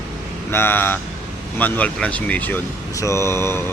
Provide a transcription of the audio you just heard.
na manual transmission. So